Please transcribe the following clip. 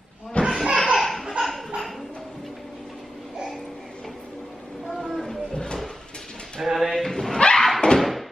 Hey, honey.